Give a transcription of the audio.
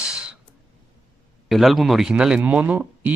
El álbum original en mono y